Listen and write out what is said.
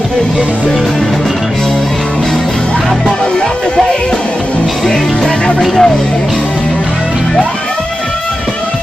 I'm gonna love you, baby, each and every day.